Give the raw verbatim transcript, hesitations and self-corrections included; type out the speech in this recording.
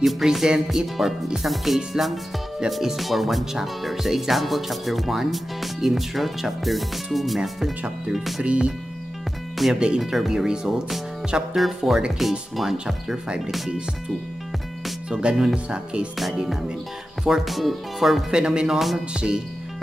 You present it or isang case lang, that is for one chapter. So example, chapter one, intro, chapter two, method, chapter three, we have the interview results, chapter four, the case one, chapter five, the case two. So ganun sa case study namin. For, for phenomenology,